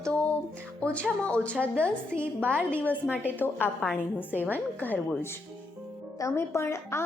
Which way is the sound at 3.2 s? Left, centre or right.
Left.